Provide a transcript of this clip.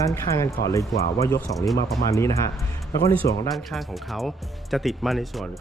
ด้านข้างกันก่อนเลยดีกว่าว่ายก 2 นิ้วมาประมาณนี้นะฮะ แล้วก็ในส่วนของด้านข้างของเขาจะติดมาในส่วน